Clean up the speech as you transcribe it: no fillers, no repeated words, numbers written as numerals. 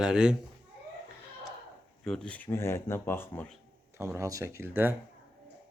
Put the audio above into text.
Gördüyünüz kimi həyətinə baxmır. Tam rahat şəkildə.